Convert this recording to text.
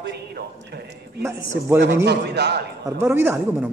Beh, se vuole venire. Alvaro Vitali, come no?